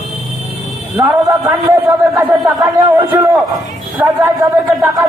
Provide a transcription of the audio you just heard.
নারদা কাণ্ডে যাদের কাছে টাকা নেওয়া হয়েছিল, যাদেরকে টাকা।